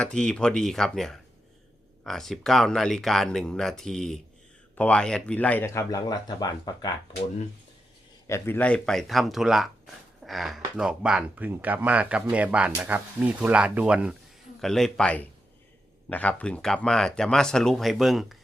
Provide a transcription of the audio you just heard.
ทีพอดีครับเนี่ย19นาฬิกา1นาทีเพราะว่าแอดวิไลนะครับ หลังรัฐบาลประกาศผล แอดวิไลไปทำธุระ นอกบ้านพึ่งกลับมากับแม่บ้านนะครับ มีธุระด่วนก็เลยไป นะครับพึ่งกลับมาจะมาสรุปให้เบิ้ง